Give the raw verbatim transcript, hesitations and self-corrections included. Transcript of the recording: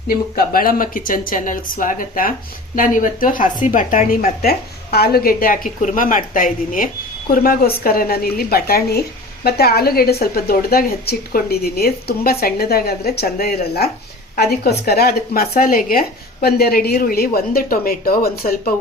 ನಿಮಗೆ ಕಬ್ಬಾಳಮ್ಮ ಕಿಚನ್ ಚಾನಲ್ಗೆ ಸ್ವಾಗತ. ನಾನಿವತ್ತು ಹಸಿ ಬಟಾಣಿ ಮತ್ತು ಆಲೂಗೆಡ್ಡೆ ಹಾಕಿ ಕುರ್ಮಾ ಮಾಡ್ತಾ ಇದ್ದೀನಿ. ಕುರ್ಮಾಗೋಸ್ಕರ ನಾನಿಲ್ಲಿ ಬಟಾಣಿ ಮತ್ತು ಆಲೂಗೆಡ್ಡೆ ಸ್ವಲ್ಪ ದೊಡ್ಡದಾಗಿ ಹೆಚ್ಚಿಟ್ಕೊಂಡಿದ್ದೀನಿ. ತುಂಬ ಸಣ್ಣದಾಗಾದರೆ ಚಂದ ಇರಲ್ಲ. ಅದಕ್ಕೋಸ್ಕರ ಅದಕ್ಕೆ ಮಸಾಲೆಗೆ ಒಂದೆರಡು ಈರುಳ್ಳಿ, ಒಂದು ಟೊಮೆಟೊ, ಒಂದು ಸ್ವಲ್ಪ.